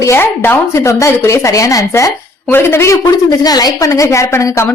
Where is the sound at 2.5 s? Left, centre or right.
Left.